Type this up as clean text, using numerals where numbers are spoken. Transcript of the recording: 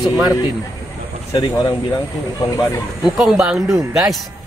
Martin. Sering orang bilang tuh Engkong Bandung. Engkong Bandung, guys.